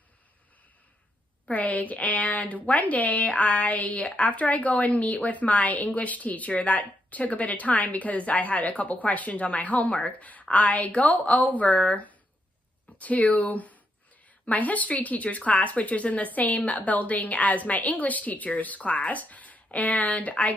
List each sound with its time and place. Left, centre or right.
1.5 s a woman's voice: left